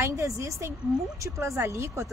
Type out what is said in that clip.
Ainda existem múltiplas alíquotas.